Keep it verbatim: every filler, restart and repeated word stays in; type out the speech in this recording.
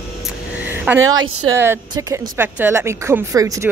And a nice uh, ticket inspector let me come through to do